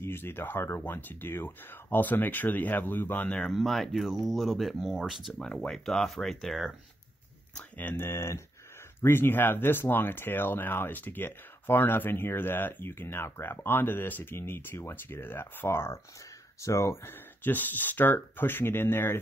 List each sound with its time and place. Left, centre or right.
0.0 s speech: left
3.4 s speech: centre
5.7 s speech: centre
7.7 s speech: left